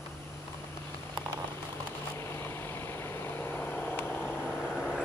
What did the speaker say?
(no speech)